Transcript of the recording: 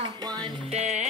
One.